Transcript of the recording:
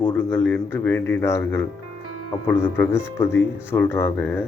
கூறுங்கள் என்று வேண்டினார்கள். அப்பொழுது பிரகஸ்பதி சொல்றாரு.